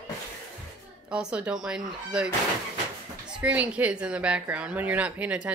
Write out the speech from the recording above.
Also, don't mind the screaming kids in the background when you're not paying attention.